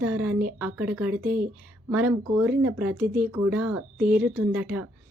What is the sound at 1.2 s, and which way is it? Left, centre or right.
Speech, right.